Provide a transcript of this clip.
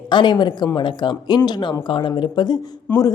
அனைவருக்கும் வணக்கம். இன்று நாம் காணவிருப்பது முருக.